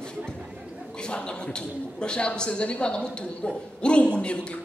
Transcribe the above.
Ivangamutungo, urashaka gusezerana ivangamutungo uri umunebwe.